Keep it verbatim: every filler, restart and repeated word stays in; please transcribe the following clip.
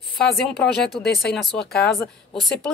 Fazer um projeto desse aí na sua casa, você